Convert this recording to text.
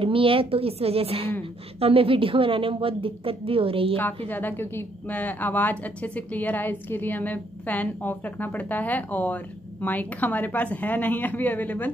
गर्मी है तो इस वजह से हमें वीडियो बनाने में बहुत दिक्कत भी हो रही है। काफ़ी ज़्यादा, क्योंकि आवाज़ अच्छे से क्लियर आए इसके लिए हमें फ़ैन ऑफ रखना पड़ता है और माइक हमारे पास है नहीं अभी अवेलेबल।